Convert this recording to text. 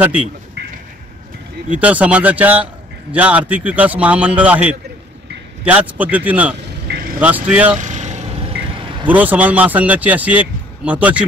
साठी इतर समाजाच्या ज्या आर्थिक विकास महामंडळ आहेत त्याच पद्धतीनं राष्ट्रीय गुरव समाज महासंघाची अशी एक महत्त्वाची.